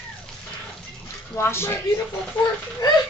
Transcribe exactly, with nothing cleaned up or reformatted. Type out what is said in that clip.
Wash it. My beautiful fork.